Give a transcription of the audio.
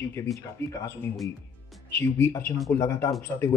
शिव के बीच काफी कहासुनी हुई। शिव भी अर्चना को लगातार उकसाते हुए।